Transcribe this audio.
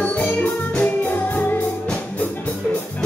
Leave one behind.